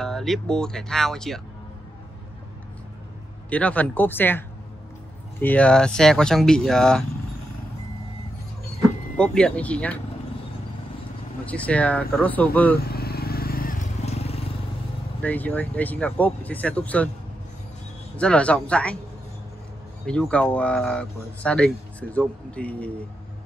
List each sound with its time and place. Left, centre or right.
0.0 s speech: centre
3.4 s speech: centre
9.1 s speech: centre
11.4 s speech: centre
12.7 s vehicle: left
15.2 s speech: centre
18.1 s speech: centre
20.1 s speech: centre